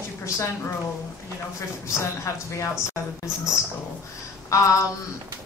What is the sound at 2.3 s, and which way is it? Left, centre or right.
Speech, left.